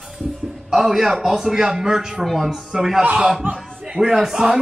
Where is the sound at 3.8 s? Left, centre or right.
Centre.